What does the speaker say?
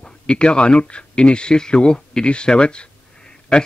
ikeranut inissillugu ilissavat.